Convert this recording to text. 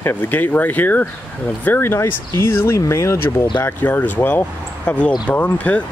Have the gate right here, and a very nice, easily manageable backyard as well. Have a little burn pit.